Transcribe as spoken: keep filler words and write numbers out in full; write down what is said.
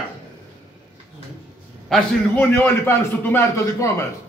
Ας συνγούνε όλοι πάνω στο τουμάρι το δικό μας.